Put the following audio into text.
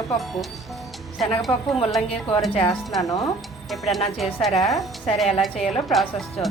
శనగపప్పు ముల్లంగి కూర చేస్తున్నాను. ఎప్పుడన్నా చేశారా? సరే, ఎలా చేయాలో ప్రాసెస్ చూద్దాం.